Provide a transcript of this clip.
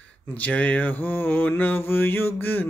जय हो नवयुग।